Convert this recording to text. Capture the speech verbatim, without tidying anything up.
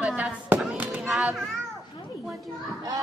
But that's, I mean, we have. What do you